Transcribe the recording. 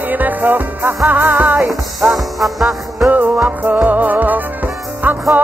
היי, אנחנו עמך, עמך.